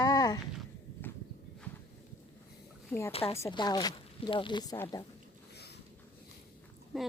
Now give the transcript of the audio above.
เฮียตาสะเดา Jag visar dem.